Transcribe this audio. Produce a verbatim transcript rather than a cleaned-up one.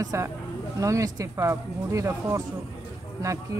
No misti pa buri reforço naki.